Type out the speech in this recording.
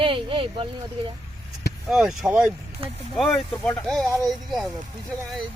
এই এই বল নিয়ে ওদিকে যা। ওই সবাই। ওই তোর বলটা। এই আর এইদিকে আয় না, পিছনে আয়।